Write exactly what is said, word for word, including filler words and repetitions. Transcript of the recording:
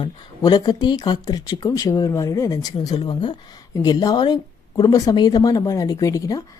உலகத்தையே காத்து ரட்சிக்கும் சிவபெருமானோட நினச்சிக்கணும்னு சொல்லுவாங்க. இவங்க எல்லாரும் குடும்ப சமேதமாக நம்ம நாளைக்கு வேண்டிக்கினா.